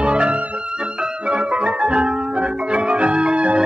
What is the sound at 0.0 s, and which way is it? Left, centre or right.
Music, right.